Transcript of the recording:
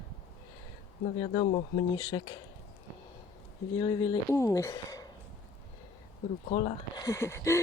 No wiadomo, mniszek. I wiele, wiele innych. Rukola.